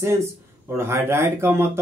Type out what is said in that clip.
और हाइड्राइड का मतलब।